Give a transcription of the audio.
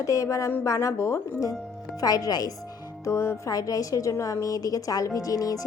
এবার আমি বানাবো ফ্রাইড রাইস। তো ফ্রাইড রাইসের জন্য আমি এদিকে চাল ভিজিয়ে নিয়েছি।